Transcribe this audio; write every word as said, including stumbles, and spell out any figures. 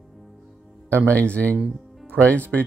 Amazing. Praise be.